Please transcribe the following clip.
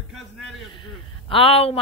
Cousin Eddie of the group. Oh my.